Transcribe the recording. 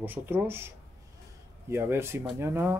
Vosotros y a ver si mañana.